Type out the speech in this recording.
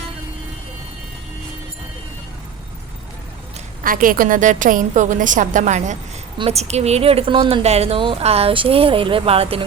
ആ കേൾക്കുന്നത് ട്രെയിൻ പോകുന്ന ശബ്ദമാണ്. ഉമ്മച്ചിക്ക് വീഡിയോ എടുക്കണമെന്നുണ്ടായിരുന്നു, പക്ഷേ റെയിൽവേ പാളത്തിന്.